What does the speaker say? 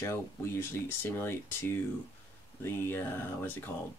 Show, we usually simulate to the, what's it called?